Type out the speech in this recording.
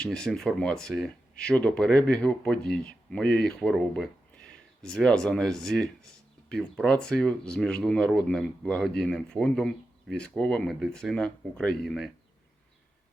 Інформації щодо перебігу подій моєї хвороби, зв'язане зі співпрацею з Міжнародним благодійним фондом "Військова медицина України".